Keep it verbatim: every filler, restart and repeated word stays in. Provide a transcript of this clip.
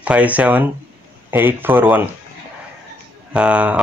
Five seven eight four one.